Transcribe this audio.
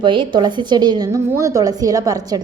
പോയി തുളസി ചെടിയിൽ നിന്നും 3 തുളസിയില പറിച്ചെടുത്തു.